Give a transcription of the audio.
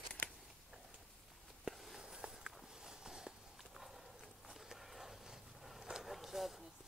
От жадности.